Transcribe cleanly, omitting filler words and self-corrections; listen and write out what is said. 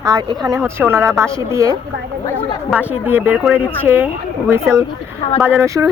আর এখানে হচ্ছে ওনারা বাঁশি দিয়ে বের করে দিচ্ছে, হুইসেল বাজানো শুরু।